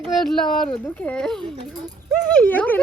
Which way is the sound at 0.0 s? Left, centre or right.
Centre.